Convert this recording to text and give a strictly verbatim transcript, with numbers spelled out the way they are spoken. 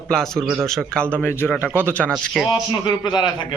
Plus উঠবে দর্শক। কালদমের জোড়াটা কত চান আজকে? সব নখের উপরে দাঁড়ায় থাকে।